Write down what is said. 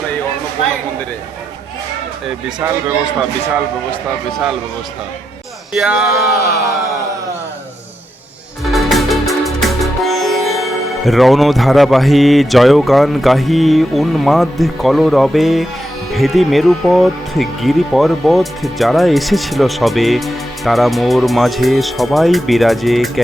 এই অন্নপূর্ণা মন্দিরে এই বিশাল ব্যবস্থা, বিশাল ব্যবস্থা, বিশাল ব্যবস্থা। রণধারাবাহী জয়গান গাহি উন্মাদ কলরবে, ভেদি মেরুপথ গিরিপর্বত যারা এসেছিল সবে, তারা মোর মাঝে সবাই বিরাজে।